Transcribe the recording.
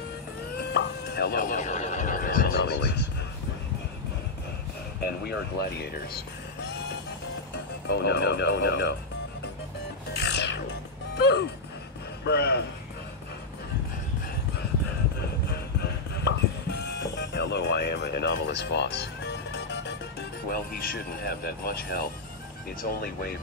Hello, anomalies. And we are gladiators. Oh no no no no no. Bruh. Hello, I am an anomalous boss. Well, he shouldn't have that much health, it's only wave.